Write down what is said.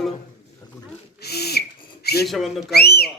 ದೇಶವನ್ನು ಕಾಯುವ.